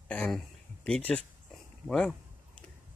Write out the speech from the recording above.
And he just, well,